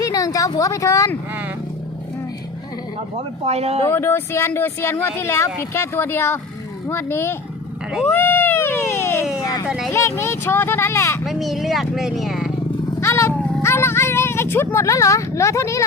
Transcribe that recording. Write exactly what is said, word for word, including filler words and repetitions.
ที่หนึ่งจะเอาผัวไป turn อ่า เอาผัวไปปล่อยเลย ดูดูเซียนดูเซียนงวดที่แล้วผิดแค่ตัวเดียว งวดนี้ อะไร อุ้ย เอาตัวไหน เลขนี้โชว์เท่านั้นแหละ ไม่มีเลือกเลยเนี่ย เอาเราเอาเราไอ้ไอ้ไอ้ชุดหมดแล้วเหรอเหลือเท่านี้เหรอ